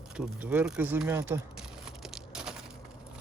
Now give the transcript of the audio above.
Тут дверка зам'ята.